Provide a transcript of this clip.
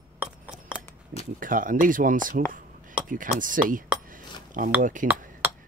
We can cut, and these ones, if you can see, I'm working.